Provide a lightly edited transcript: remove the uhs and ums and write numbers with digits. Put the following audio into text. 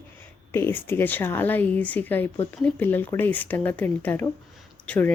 టేస్టీగా చాలా ఈజీగా అయిపోతుంది, పిల్లలు కూడా ఇష్టంగా తింటారు. చూడండి.